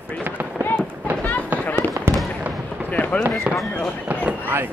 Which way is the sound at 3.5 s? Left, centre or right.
Right.